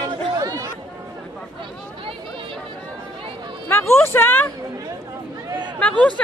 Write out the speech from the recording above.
Marusha! Marusha!